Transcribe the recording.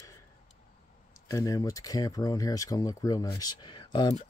And then with the camper on here, it's going to look real nice.